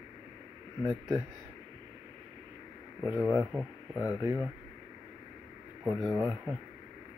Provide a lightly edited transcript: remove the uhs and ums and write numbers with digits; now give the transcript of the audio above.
Metes por debajo, por arriba, por debajo.